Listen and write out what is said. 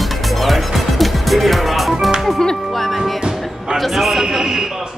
Give me a rock. Why am I here? Just to suffer.